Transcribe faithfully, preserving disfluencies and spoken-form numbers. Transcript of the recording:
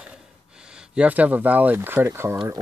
You have to have a valid credit card.